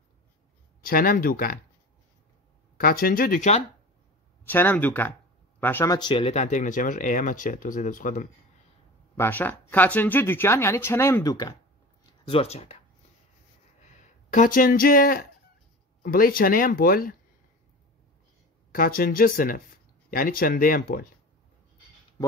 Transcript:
چەنەم دوکان. Kaçıncı dükkan؟ چەنەم دوکان. باشە ئەمە چییە؟ لێتان تێک نەچێ، ئەمەش ئێمە چییە؟ تۆزێ دەستخۆتم. باشە kaçıncı dükkan یعنی چەنەم دوکان. زۆر چاکە. Kaçıncı بڵێ چەنەیەم پۆل، kaçıncı sınıf یعنی چەندەیەم پۆل.